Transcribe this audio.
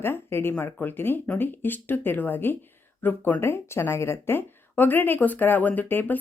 Ready ಮಾಡ್ಕೊಳ್ತೀನಿ. ನೋಡಿ, ಇಷ್ಟು ತೆಳುವಾಗಿ ರುಬ್ಕೊಂಡ್ರೆ ಚೆನ್ನಾಗಿರುತ್ತೆ. ಒಗ್ಗರಣೆಗೋಸ್ಕರ 1 ಟೇಬಲ್